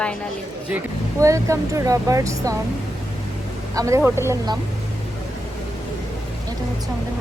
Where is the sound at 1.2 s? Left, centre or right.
Centre.